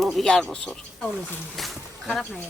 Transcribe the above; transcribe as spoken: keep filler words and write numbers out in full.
আট বছর। খারাপ নাই।